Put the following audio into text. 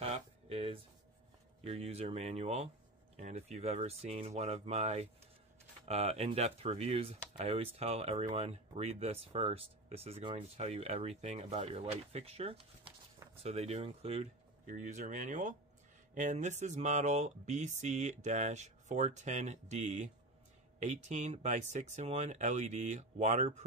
Top is your user manual, and if you've ever seen one of my in-depth reviews, I always tell everyone, read this first. This is going to tell you everything about your light fixture. So they do include your user manual. And this is model BC-410D, 18 by 6-in-1 LED waterproof.